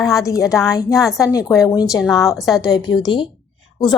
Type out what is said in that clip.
ထားသည့်အတိုင်းည12ခွဲဝန်းကျင်လောက်အဆက်အသွယ်ပြုသည်။ ဦးစွာ။